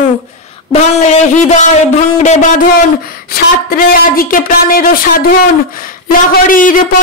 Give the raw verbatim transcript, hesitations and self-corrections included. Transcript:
ভাঙরে হৃদয় ভাঙরে বাঁধন, সাঁতরে আজকে প্রাণেরও সাধন, লহরীর।